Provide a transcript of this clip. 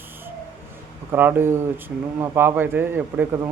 ఒక రాడు వచ్చిండు. మా పాప అయితే ఎప్పుడు ఎక్కుదాం.